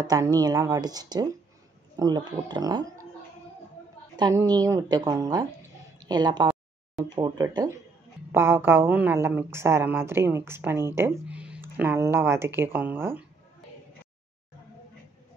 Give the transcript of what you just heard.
தண்ணியெல்லாம் வடிச்சிட்டு உள்ளே போட்டுருங்க. தண்ணியும் விட்டுக்கோங்க. எல்லா பாவக்காயும் போட்டுட்டு பாவக்காவும் நல்லா மிக்ஸ் ஆகிற மாதிரி மிக்ஸ் பண்ணிவிட்டு நல்லா வதக்கிக்கோங்க.